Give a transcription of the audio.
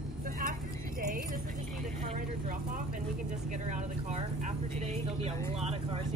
So after today, this will just be the car rider drop off, and we can just get her out of the car. After today, there'll be a lot of cars.